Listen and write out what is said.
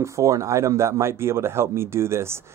For an item that might be able to help me do this.